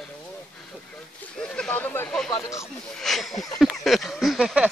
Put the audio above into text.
Warte mal, komm, warte.